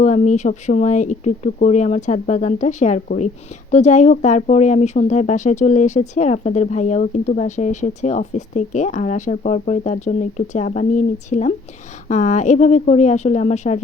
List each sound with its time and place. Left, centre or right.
0.0 s speech: left